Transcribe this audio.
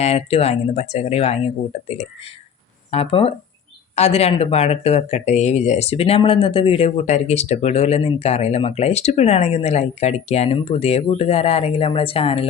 Carrot വാങ്ങിയിരുന്നു, പച്ചക്കറി വാങ്ങിയ കൂട്ടത്തിൽ. അപ്പോൾ അത് രണ്ടും പാടിട്ട് വെക്കട്ടെ വിചാരിച്ചു. പിന്നെ നമ്മൾ ഇന്നത്തെ വീഡിയോ കൂട്ടുകാർക്ക് ഇഷ്ടപ്പെടുമല്ലോ എന്ന് എനിക്കറിയില്ല മക്കളെ. ഇഷ്ടപ്പെടുകയാണെങ്കിൽ ഒന്ന് ലൈക്ക് അടിക്കാനും പുതിയ കൂട്ടുകാരാരെങ്കിലും നമ്മളെ ചാനൽ